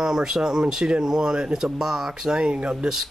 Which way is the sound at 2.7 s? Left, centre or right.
Centre.